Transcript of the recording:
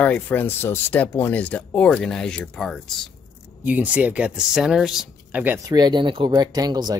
All right, friends, so step one is to organize your parts. You can see I've got the centers. I've got three identical rectangles. I